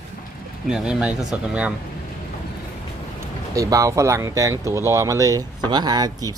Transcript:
เนื้อใหม่ๆสดๆงามๆไอ้บ่าวฝรั่งแต่งตัวรอมาเลยสิมาหาจีบ